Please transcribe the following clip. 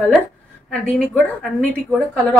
Colour. And దీనికి కూడా అన్నిటికి కూడా కలర్.